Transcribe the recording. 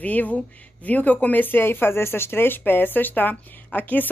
Vivo, viu que eu comecei a fazer essas três peças, tá? Aqui.